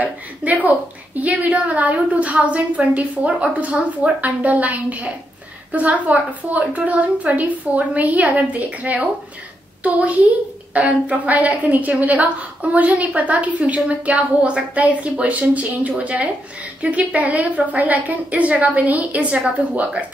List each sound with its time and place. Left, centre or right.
0.0 s a woman's voice: right